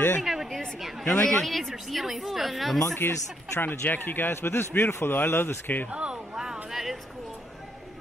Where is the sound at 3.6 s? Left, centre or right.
Left.